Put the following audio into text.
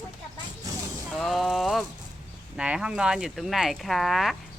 โอ้ ไหนห้องนอนอยู่ตรงไหนคะ?